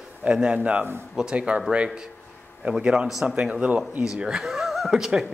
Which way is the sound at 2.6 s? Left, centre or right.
Centre.